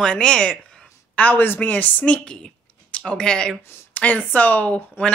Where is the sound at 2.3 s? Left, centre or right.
Centre.